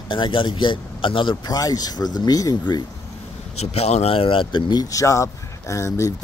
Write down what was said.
And I got to get another prize for the meet and greet. So Pal and I are at the meat shop, and they've